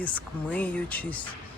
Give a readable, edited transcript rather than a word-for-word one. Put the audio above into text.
Віск, миючись.